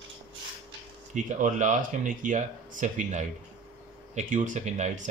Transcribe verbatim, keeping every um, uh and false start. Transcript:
ठीक है। और लास्ट में हमने किया सेफिनाइड, एक्यूट सेफिनाइड।